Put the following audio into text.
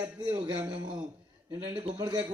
ఒక ఆమెమో ఏంటంటే గుమ్మడికాయ.